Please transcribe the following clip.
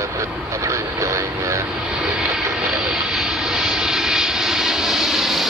3 going.